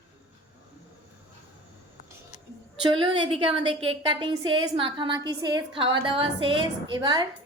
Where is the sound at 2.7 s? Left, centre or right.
Right.